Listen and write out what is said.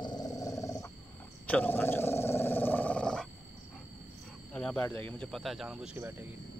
चलो घर चलो। अब यहाँ बैठ जाएगी, मुझे पता है, जानबूझ के बैठेगी।